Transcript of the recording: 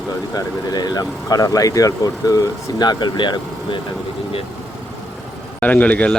பாருங்க, இதில் எல்லாம் கலர் லைட்டுகள் போட்டு சின்னாக்கள் விளையாடக்கூடிய எல்லாம் இருக்குது. இங்கே மரங்களுக்கு எல்லாம்.